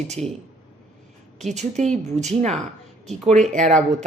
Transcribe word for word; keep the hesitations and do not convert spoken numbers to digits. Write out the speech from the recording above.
চিঠি। কিছুতেই বুঝি না কি করে এড়াবো।